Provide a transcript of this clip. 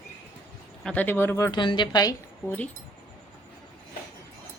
आता ते बरोबर ठेवून दे फाईल पोरी.